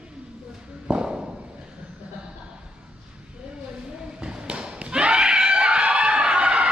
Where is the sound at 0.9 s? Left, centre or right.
Right.